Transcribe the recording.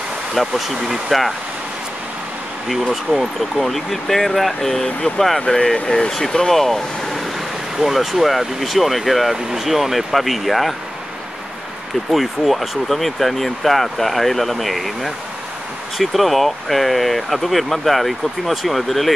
La possibilità di uno scontro con l'Inghilterra, mio padre si trovò con la sua divisione, che era la divisione Pavia, che poi fu assolutamente annientata a El Alamein, si trovò a dover mandare in continuazione delle lettere.